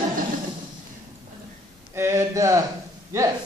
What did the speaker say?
And yes.